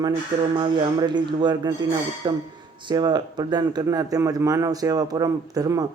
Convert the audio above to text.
સન્માનિત કરવામાં આવ્યા. અમરેલી લુહાર જ્ઞાતિના ઉત્તમ સેવા પ્રદાન કરનાર તેમજ માનવ સેવા પરમ ધર્મ.